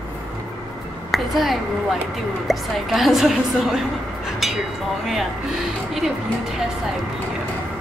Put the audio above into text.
你真係會毀掉世間上所有廚房嘅人。呢條片要 tag 晒 B 啊！